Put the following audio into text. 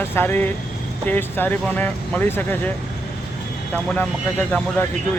સારી ટેસ્ટ સારી પણ મળી શકે છે. ચામુંડા મકાઈ ચામુંડા ખીચડી.